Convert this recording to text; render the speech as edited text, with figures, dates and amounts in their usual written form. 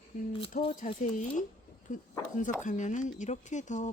더 자세히 분석하면은 이렇게 더.